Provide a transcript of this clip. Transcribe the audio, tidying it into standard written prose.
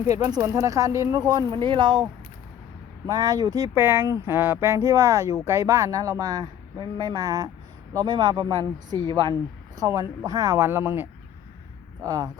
เพจบ้านสวนธนาคารดินทุกคนวันนี้เรา มาอยู่ที่แปลงที่ว่าอยู่ไกลบ้านนะเรามาไม่มาเราไม่มาประมาณ4 วันเข้าวัน5 วันแล้วมั้งเนี่ย